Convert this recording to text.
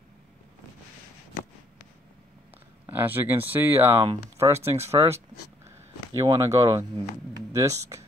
As you can see, first things first, you want to go to disk.